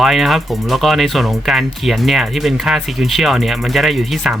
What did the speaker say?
นะครับผมแล้วก็ในส่วนของการเขียนเนี่ยที่เป็นค่า sequential เนี่ยมันจะได้อยู่ที่